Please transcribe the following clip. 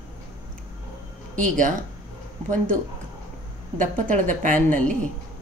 ಈಗ ಒಂದು ದಪ್ಪ ತಳದ ಪ್ಯಾನ್ನಲ್ಲಿ.